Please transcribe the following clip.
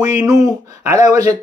على وجه.